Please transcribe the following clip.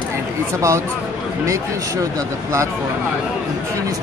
And it's about making sure that the platform continues.